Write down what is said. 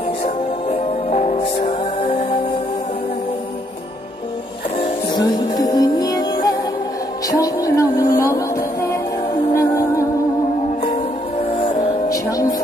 Rồi tự nhiên em trong lòng lo thế nào, chẳng.